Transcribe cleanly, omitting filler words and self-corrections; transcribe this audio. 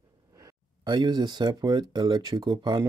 I use a separate electrical panel.